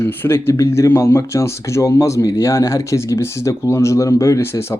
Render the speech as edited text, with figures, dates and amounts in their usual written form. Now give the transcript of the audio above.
Sürekli bildirim almak can sıkıcı olmaz mıydı? Yani herkes gibi siz de kullanıcıların böylesi hesap.